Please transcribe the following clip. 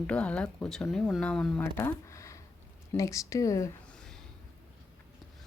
అలా కూర్చొని ఉన్నామన్నమాట. నెక్స్ట్.